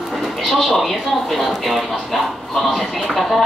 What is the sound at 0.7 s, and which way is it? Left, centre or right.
Speech, centre.